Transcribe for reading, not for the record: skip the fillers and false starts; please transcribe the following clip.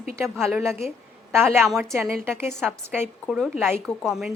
রেসিপিটা ভালো লাগে তাহলে আমার চ্যানেলটাকে সাবস্ক্রাইব করো, লাইক ও কমেন্ট।